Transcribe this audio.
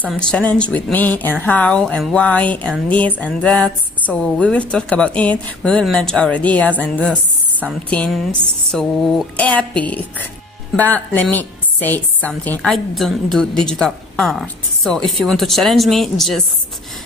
Some challenge with me and how and why and this and that. So we will talk about it, we will merge our ideas and do something so epic. But let me say something, I don't do digital art, so if you want to challenge me, just